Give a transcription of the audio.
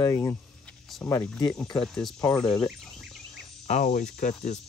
Saying somebody didn't cut this part of it. I always cut this.